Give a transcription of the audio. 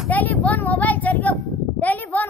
Telephone mobile चरियो, telephone.